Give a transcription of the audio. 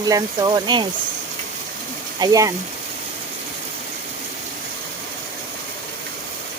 Lansones. Ayan.